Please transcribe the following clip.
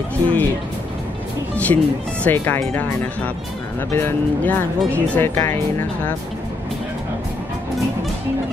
ที่ ชินเซไกได้นะครับเราไปเดินย่านพวกชินเซไกนะครับ